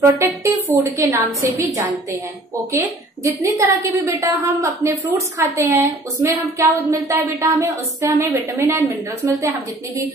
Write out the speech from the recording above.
Protective food के नाम से भी जानते हैं। ओके, जितनी तरह के भी बेटा हम अपने फ्रूट्स खाते हैं उसमें हम क्या मिलता है बेटा हमें, उससे हमें vitamin and minerals मिलते हैं। हम जितनी भी